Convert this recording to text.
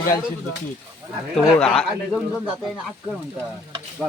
तो. जाऊन जाऊन जाता आणि आग कर म्हणता.